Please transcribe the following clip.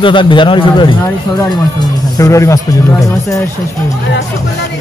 থাকবে জানুয়ারি ফেব্রুয়ারি, ফেব্রুয়ারি মাস পর্যন্ত। ফেব্রুয়ারি মাস পর্যন্ত। ফেব্রুয়ারি মাসের শেষ পর্যন্ত।